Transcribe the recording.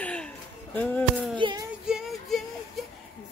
Yeah.